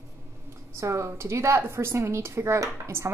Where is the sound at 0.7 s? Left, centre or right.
Right.